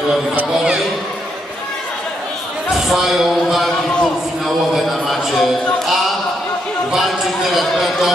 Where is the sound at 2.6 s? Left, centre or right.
Centre.